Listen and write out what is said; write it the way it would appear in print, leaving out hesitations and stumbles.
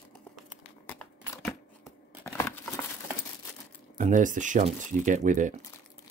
And there's the shunt you get with it.